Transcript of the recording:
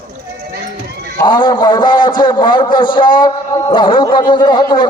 आणि मैदानाचे मार्गदर्शक राहुल पाटील जर हात वर.